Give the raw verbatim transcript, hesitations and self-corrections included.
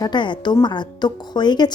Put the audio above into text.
এত মারাত্মক হয়ে গেছে।